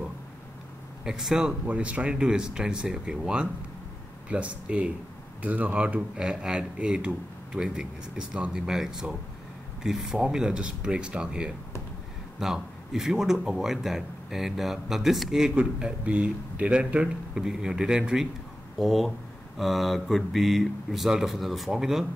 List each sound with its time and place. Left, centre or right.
1.0 s a man's voice: centre
18.8 s a man's voice: centre